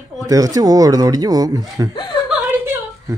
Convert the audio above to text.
തെറിച്ച് പോവും, അവിടുന്ന് ഒടിഞ്ഞു പോവും.